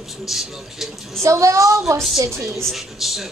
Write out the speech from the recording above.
So they all were cities.